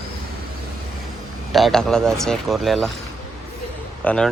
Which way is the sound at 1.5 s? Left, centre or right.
Centre.